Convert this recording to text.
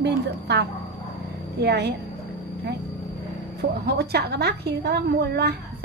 Pin dự phòng. Thì hiện đấy, hỗ trợ các bác khi các bác mua loa.